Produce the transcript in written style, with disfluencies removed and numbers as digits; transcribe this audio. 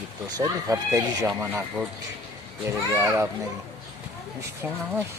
Եգիպտոս, էլի ղպտերի ժամանակ, ոչ երևի արաբների։ Ինչ թիմավոր։